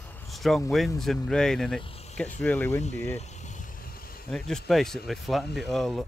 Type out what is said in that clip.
Strong winds and rain, and it gets really windy here. And it just basically flattened it all.